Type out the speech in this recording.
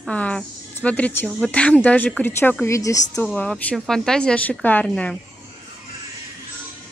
Смотрите, вот там даже крючок в виде стула. В общем, фантазия шикарная.